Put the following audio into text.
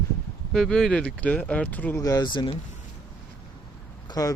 Ve böylelikle Ertuğrul Gazi'nin kabri.